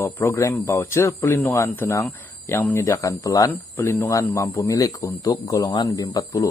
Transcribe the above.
Program Baucer Perlindungan Tenang yang menyediakan pelan perlindungan mampu milik untuk golongan B40.